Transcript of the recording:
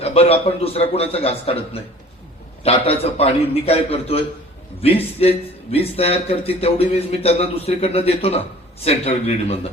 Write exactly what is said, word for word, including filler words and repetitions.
बरं, आपण दुसरा कोणाचा घास काढत नाही. टाटाचं पाणी मी काय करतोय, वीज जे वीज तयार करते तेवढी वीज मी त्यांना दुसरीकडनं देतो ना सेंट्रल ग्रीडमधनं.